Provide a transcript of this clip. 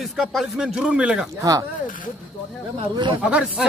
इसका पनिशमेंट जरूर मिलेगा। हाँ। अगर।